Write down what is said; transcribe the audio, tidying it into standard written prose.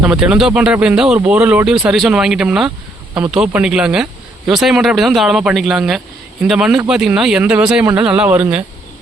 நம்ம தென்னந்தோப்பு பண்ணுற அப்படி இருந்தால் ஒரு போரில் ஓட்டி ஒரு சர்வீஸ் ஒன்று வாங்கிட்டோம்னா நம்ம தோப்பு பண்ணிக்கலாங்க. விவசாயம் பண்ணுற அப்படி தான் தாராளமாக பண்ணிக்கலாங்க. இந்த மண்ணுக்கு பார்த்தீங்கன்னா எந்த விவசாயம் பண்ணாலும் நல்லா வருங்க.